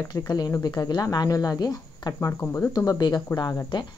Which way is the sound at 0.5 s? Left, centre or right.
Left.